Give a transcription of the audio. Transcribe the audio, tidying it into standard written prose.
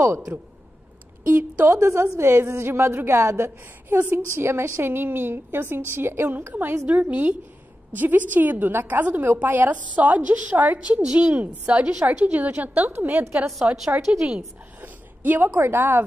Outro. E todas as vezes de madrugada eu sentia mexendo em mim, eu nunca mais dormi de vestido. Na casa do meu pai era só de short jeans, só de short jeans. Eu tinha tanto medo que era só de short jeans. E eu acordava.